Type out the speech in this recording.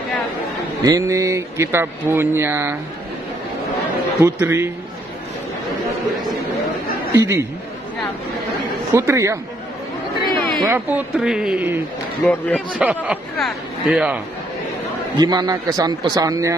Ini kita punya Putri Idi. Putri ya? Putri. Wah, Putri. Luar biasa. Iya. Gimana kesan pesannya?